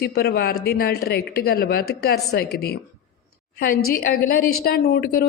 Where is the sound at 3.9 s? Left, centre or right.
Left.